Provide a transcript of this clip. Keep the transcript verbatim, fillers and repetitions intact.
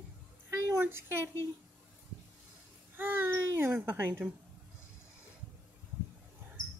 Hi, Orange Catty. Hi. I went behind him.